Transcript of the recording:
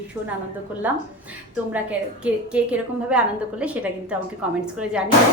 ভীষণ আনন্দ করলাম। তোমরা কে কে কীরকমভাবে আনন্দ করলে সেটা কিন্তু আমাকে কমেন্টস করে জানিও।